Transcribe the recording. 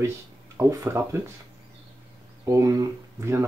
Euch aufrappelt, um wieder nach